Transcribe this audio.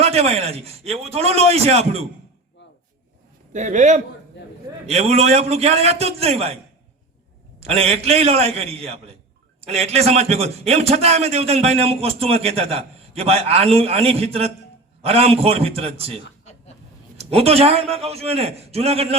ટેવાયેલા છે. એવું થોડું લોહી છે આપણું? એવું લોહી આપણું ક્યારે હતું જ નહીં ભાઈ. અને એટલે લડાઈ કરી છે આપણે, અને એટલે સમાજ ભેગો. એમ છતાં અમે દેવદાનભાઈને અમુક વસ્તુમાં કહેતા હતા કે ભાઈ, આની ફિતરત હરામખોર ફિતરત છે. હું તો જાહેરમાં કહું છું એને, જુનાગઢના.